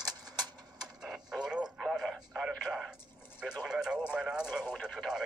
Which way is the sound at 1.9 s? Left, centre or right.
Centre.